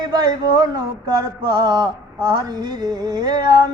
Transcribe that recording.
বাইব নৌকার পারি রে। আমি।